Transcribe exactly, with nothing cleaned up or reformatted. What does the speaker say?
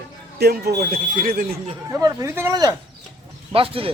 Tempo বটে, ফ্রিতে নিয়ে যাবে। এবার ফ্রিতে গেলে যায় বাসটিতে।